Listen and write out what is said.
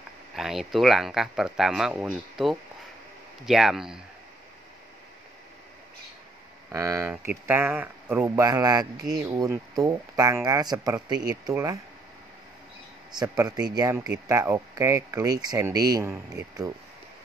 Nah, itu langkah pertama untuk jam. Nah, kita rubah lagi untuk tanggal seperti itulah. Seperti jam, kita oke, klik sending gitu.